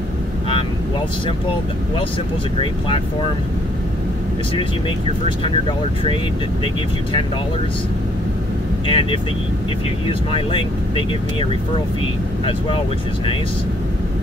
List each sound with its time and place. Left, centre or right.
6.6 s speech: left
8.8 s speech: left
12.4 s speech: left